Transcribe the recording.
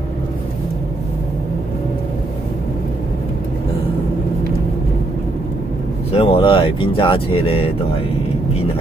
所以我都係邊揸車咧，都係邊。